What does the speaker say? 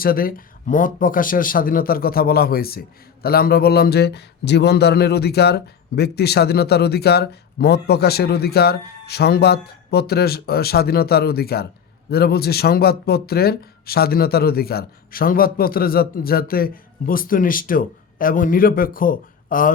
অনুচ্ছেদে মত প্রকাশের স্বাধীনতার কথা বলা হয়েছে। তাহলে আমরা বললাম যে জীবন ধারণের অধিকার, ব্যক্তি স্বাধীনতার অধিকার, মত প্রকাশের অধিকার, সংবাদপত্রের স্বাধীনতার অধিকার। যেটা বলছি সংবাদপত্রের স্বাধীনতার অধিকার, সংবাদপত্রের যাতে বস্তুনিষ্ঠ এবং নিরপেক্ষ।